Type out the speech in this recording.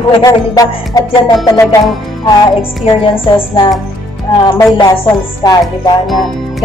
Di ba? At yan na talagang experiences na may lessons ka, di ba? Na